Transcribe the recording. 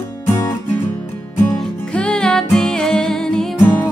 Could I be any more?